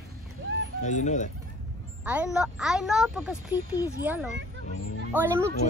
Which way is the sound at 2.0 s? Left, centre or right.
Centre.